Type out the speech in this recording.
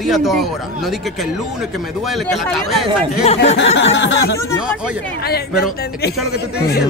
Días toda hora. No dije que el lunes, que me duele, que la cabeza, que esto. No, oye, pero escucha lo que te estoy diciendo.